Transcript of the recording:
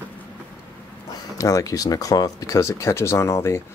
I like using a cloth because it catches on all the